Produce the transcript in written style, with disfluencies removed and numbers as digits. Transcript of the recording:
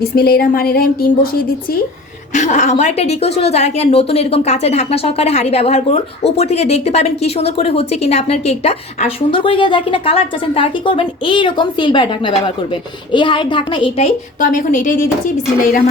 বিসমিল্লাহির রহমানির রহিম, টিন বসিয়ে দিচ্ছি। আমার একটা রিকোয়েস্ট হলো, যারা কিনা নতুন এরকম কাঁচের ঢাকনা সহকারে হাঁড়ি ব্যবহার করুন, উপর থেকে দেখতে পারবেন কি সুন্দর করে হচ্ছে কিনা আপনার কেকটা। আর সুন্দর করে যারা কিনা কালার চাচ্ছেন তারা কি করবেন, এইরকম সিলভার ঢাকনা ব্যবহার করবেন। এই হাঁড়ির ঢাকনা এটাই, তো আমি এখন এটাই দিয়ে দিচ্ছি। বিসমিল্লাহির রহমান।